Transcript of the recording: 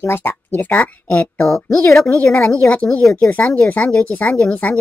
きました。いいですか？26、27、28、29、30、31、32、